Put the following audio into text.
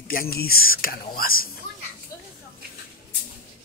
Tianguis Canovas.